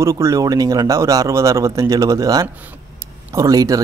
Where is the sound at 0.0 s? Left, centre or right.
Right.